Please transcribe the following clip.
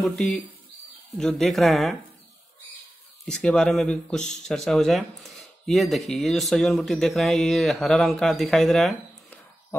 बूटी जो देख रहे हैं इसके बारे में भी कुछ चर्चा हो जाए। ये देखिए, ये जो सजीवन बूटी देख रहे हैं ये हरा रंग का दिखाई दे रहा है।